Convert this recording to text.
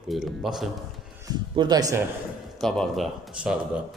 Buyurun, baxın. Burada isə qabaqda, sağda.